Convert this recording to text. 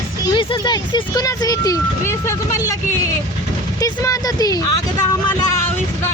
20च आहे, 30 कुणाच किती? 20च म्हणलं की. 30 म्हणत होती. अगं 10 मला 20.